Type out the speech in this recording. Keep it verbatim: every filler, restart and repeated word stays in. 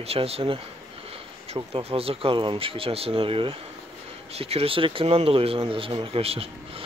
Geçen sene çok daha fazla kar varmış geçen senelere göre. İşte küresel iklimden dolayı zannedersem arkadaşlar.